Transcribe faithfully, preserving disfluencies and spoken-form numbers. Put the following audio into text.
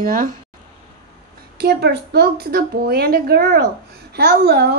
Kipper spoke to the boy and the girl. Hello.